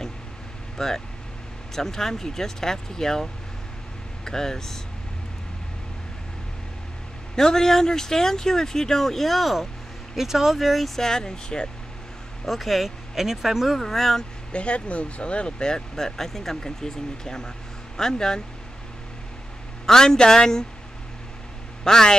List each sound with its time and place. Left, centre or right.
0.7 s speech: centre
7.3 s speech: centre
11.0 s speech: centre
12.4 s speech: centre
13.7 s speech: centre
14.5 s speech: left
19.9 s speech: centre
21.8 s speech: centre